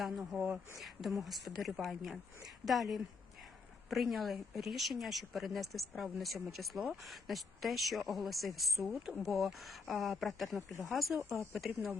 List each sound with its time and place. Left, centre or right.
0.0 s speech: centre
0.3 s speech: right
0.8 s speech: centre